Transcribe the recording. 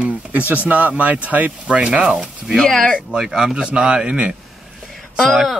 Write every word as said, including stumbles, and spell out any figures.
It's just not my type right now, to be Yeah. honest. Like, I'm just not in it. So Um, I